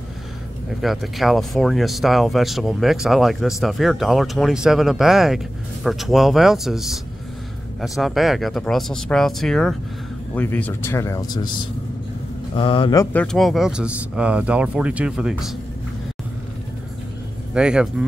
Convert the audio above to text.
They've got the California style vegetable mix. I like this stuff here. $1.27 a bag for 12 ounces. That's not bad. Got the Brussels sprouts here. I believe these are 10 ounces. Nope, they're 12 ounces. $1.42 for these. They have